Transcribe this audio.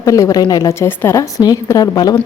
ఎవరైనా ఇలా చేస్తారా? స్నేహితురాలు బలవంతం.